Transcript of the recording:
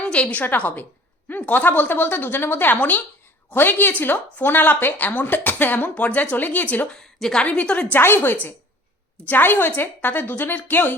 যে এই বিষয়টা হবে। কথা বলতে বলতে দুজনের মধ্যে এমনই হয়ে গিয়েছিল, ফোন আলাপে এমন পর্যায়ে চলে গিয়েছিল যে গাড়ির ভিতরে যাই হয়েছে তাতে দুজনের কেউই।